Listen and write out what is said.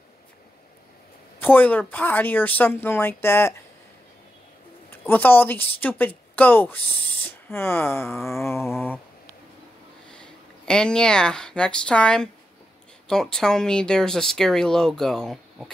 Poiler potty or something like that. With all these stupid ghosts. Oh. And yeah, next time, don't tell me there's a scary logo.